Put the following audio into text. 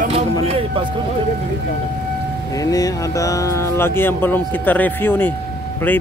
Teman-teman. Ini ada lagi yang belum kita review nih.